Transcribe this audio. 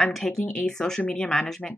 I'm taking a social media management